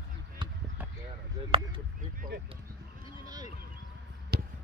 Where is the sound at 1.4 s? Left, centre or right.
Right.